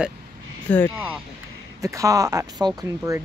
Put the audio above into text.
The car at Faulconbridge.